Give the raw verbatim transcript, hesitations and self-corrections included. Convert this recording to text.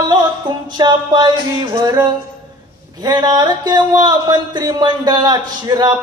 आलो तुमच्या पायरीवर, घेणार केव्हा मंत्रिमंडळात शिरा.